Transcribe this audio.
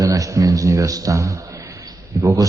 Między niewiastami i błogosławiony.